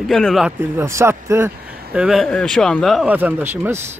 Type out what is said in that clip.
Gönül rahatlığıyla sattı ve şu anda vatandaşımız.